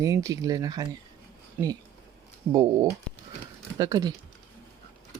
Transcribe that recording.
นี้จริงๆเลยนะคะเนี่ย นี่ โบ แล้วก็นี่